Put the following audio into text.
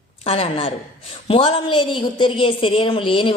అని అన్నారు. మూలం లేని గుర్తెరిగే శరీరము లేని.